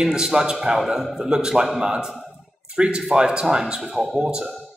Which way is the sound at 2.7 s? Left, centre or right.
Right.